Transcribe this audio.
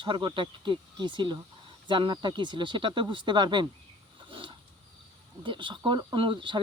স্বর্গটা কী ছিল, জান্নাতটা কী ছিল, সেটা তো বুঝতে পারবেন। যে সকল অনুসারী।